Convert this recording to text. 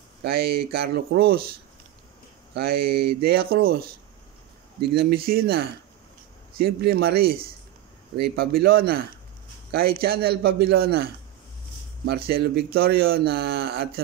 Kay Carlo Cruz, kay Dea Cruz, Digna Messina, Simply Maris, Ray Pabilona, kay Channel Pabilona, Marcelo Victorio na at sa